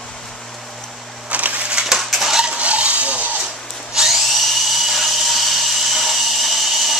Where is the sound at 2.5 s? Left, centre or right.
Right.